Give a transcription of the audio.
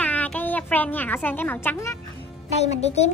Cái frame nha, họ sơn cái màu trắng á. Đây mình đi kiếm.